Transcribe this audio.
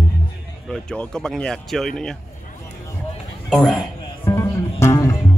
Rồi chỗ có băng nhạc chơi nữa nha. Alright.